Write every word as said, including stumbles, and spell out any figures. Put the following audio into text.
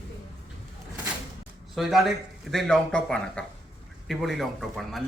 So ഇതാണ്, ഇത് long ടോപ്പാണ് കേട്ടോ. അടിപൊളി ലോങ് ടോപ്പാണ്. നല്ല.